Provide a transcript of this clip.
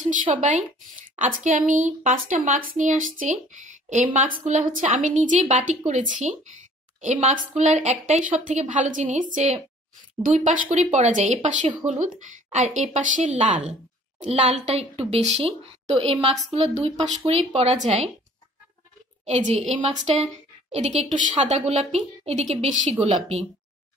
সবাই, আজকে আমি 5টা মাস্ক নিয়ে আসছি। এই মাস্কগুলো হচ্ছে আমি নিজেই বাটিক করেছি। এই মাস্কগুলার একটাই সব থেকে ভালো জিনিস যে দুই পাশ করে পরা যায়, এ পাশে হলুদ আর এ পাশে লাল, লালটা একটু বেশি। তো এই মাস্কগুলো দুই পাশ করেই পরা যায়। এই যে এই মাস্কটা এদিকে একটু সাদা গোলাপি, এদিকে বেশি গোলাপি।